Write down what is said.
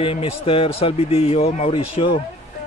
Mr. Salvidio Mauricio.